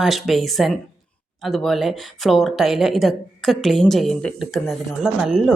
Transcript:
Wash besan, അതുപോലെ floor tile, ഇതൊക്കെ clean ചെയ്തെടുക്കുന്നതിനുള്ള.